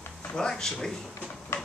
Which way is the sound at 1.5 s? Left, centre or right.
Left.